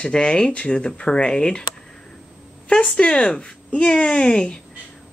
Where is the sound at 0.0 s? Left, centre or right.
Centre.